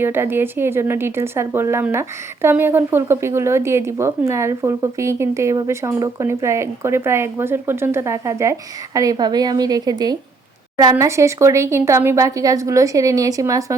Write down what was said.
ভিডিওটা দিয়েছি, এই জন্য ডিটেলস আর বললাম না। তো আমি এখন ফুলকপিগুলো দিয়ে দিব। আর ফুলকপি কিন্তু এভাবে সংরক্ষণে প্রায় এক বছর পর্যন্ত রাখা যায়, আর এভাবেই আমি রেখে দিই। রান্না শেষ করেই কিন্তু আমি বাকি কাজগুলো সেরে নিয়েছি। মাছ।